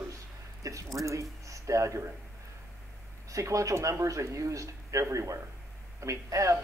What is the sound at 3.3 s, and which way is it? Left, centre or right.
Speech, right.